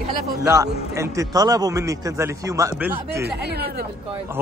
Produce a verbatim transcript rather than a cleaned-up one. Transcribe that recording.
هلا فوت. لا، انت طلبوا منك تنزلي فيه وما قبلتي. ما قبلت لأنه نازل بال cart.